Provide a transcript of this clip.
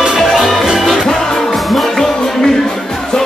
Ga maar zonder.